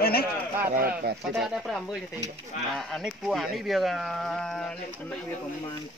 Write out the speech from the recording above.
នេះ បាទ ប៉ុន្តែអត់ប្រើអំបិលទេ។ អានេះពួកអានេះវាលក្ខណៈវាប្រមាណ។